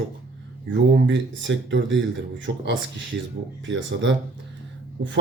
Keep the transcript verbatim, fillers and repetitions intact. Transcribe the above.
Yoğun bir sektör değildir bu. Çok az kişiyiz bu piyasada. Ufak.